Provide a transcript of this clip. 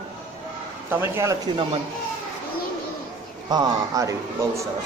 તમે ક્યાં લખ્યું નમન? હા, આ રહ્યું. બહુ સરસ.